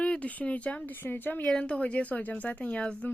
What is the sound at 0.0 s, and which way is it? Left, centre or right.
Speech, left.